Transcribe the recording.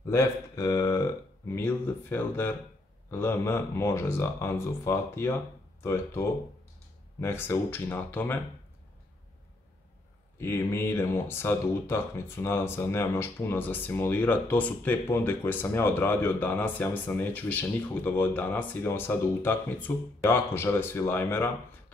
Left midfielder LM može za Ansu Fatija, to je to. Nek se uči na tome. I mi idemo sad u utakmicu, nadam se da nemam još puno za simulirat. To su te ponude koje sam ja odradio danas, ja mislim da neću više nikog dovoditi danas. Idemo sad u utakmicu. Jako žele svi Laimera.